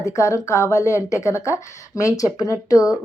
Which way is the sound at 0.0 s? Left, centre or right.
Left.